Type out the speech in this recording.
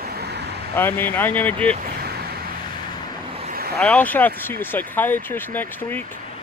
I mean, I'm gonna get... I also have to see the psychiatrist next week.